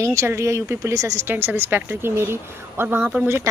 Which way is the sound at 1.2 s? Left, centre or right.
Right.